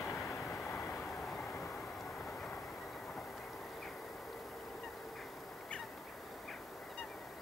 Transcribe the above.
(no speech)